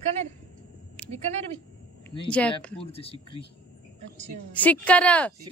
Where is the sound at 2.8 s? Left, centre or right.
Left.